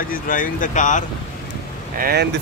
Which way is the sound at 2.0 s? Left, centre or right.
Right.